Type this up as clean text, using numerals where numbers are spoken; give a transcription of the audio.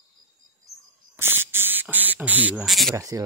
Alhamdulillah berhasil.